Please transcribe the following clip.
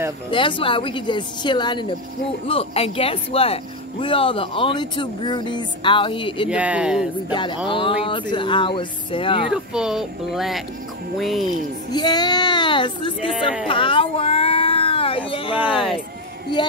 That's why we can just chill out in the pool. Look, and guess what? We are the only two beauties out here in the pool. We got it all to ourselves. Beautiful black queens. Yes, let's get some power. That's right. Yes.